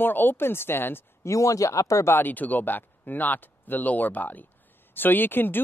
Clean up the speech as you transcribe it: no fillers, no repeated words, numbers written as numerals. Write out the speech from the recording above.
More open stance, you want your upper body to go back, not the lower body. So you can do